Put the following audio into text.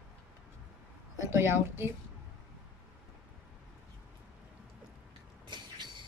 Τον γιαούρτι.